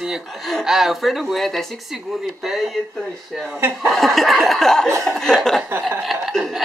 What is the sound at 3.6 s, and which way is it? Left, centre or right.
Speech, right.